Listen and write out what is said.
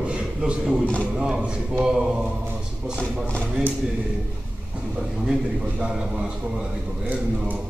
Lo studio, no? Si può simpaticamente ricordare la buona scuola del governo.